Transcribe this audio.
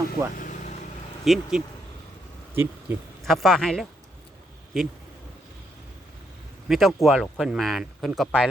ต้องกลัว กินกิน กินกินครับฟ้าให้แล้ว กิน ไม่ต้องกลัวหรอกเพิ่นมา เพิ่นก็ไป